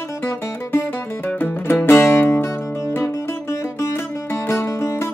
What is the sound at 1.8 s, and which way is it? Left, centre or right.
Music, left.